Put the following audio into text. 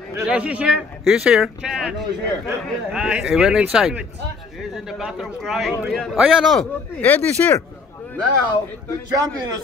Yes, he's here. He's here. He went inside. He's in the bathroom crying. Ayan oh, Eddie's here. Now, the champion is